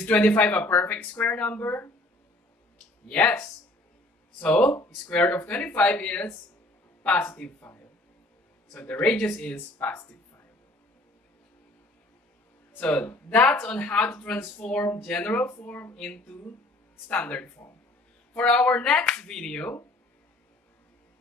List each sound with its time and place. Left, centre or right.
0.0 s speech: left
3.1 s speech: left
8.7 s speech: left
13.3 s speech: left